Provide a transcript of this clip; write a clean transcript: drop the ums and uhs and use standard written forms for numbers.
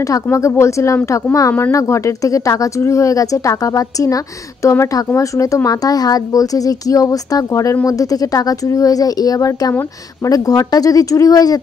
ঠাকুমাকে বলছিলাম, ঠাকুমা আমার না ঘটের থেকে টাকা চুরি হয়ে গেছে, টাকা পাচ্ছি না। তো আমার ঠাকুমা শুনে তো মাথায় হাত, বলছে যে কি অবস্থা, ঘরের মধ্যে থেকে টাকা চুরি হয়ে যায়, এ আবার কেমন, মানে ঘরটা যদি চুরি হয়ে যেত।